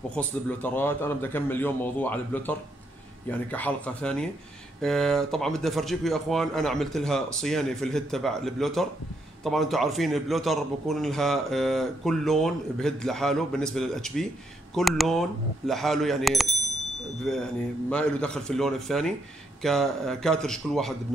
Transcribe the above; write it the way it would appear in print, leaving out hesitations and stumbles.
بخص البلوترات. أنا بدي أكمل اليوم موضوع على ال plotter يعني كحلقه ثانية. طبعا بدي افرجيكم يا اخوان، أنا عملت لها صيانة في ال head تبع ال plotter. طبعا أنتم عارفين ال plotter بكون لها كل لون ب head لحاله. بالنسبة لل HP كل لون لحاله، يعني ما له دخل في اللون الثاني، ك cartridge كل واحد.